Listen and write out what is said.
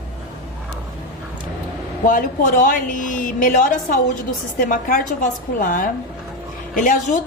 O alho poró, ele melhora a saúde do sistema cardiovascular. Ele ajuda